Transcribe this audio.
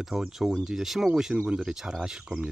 더 좋은지 이제 심어 보신 분들이 잘 아실 겁니다.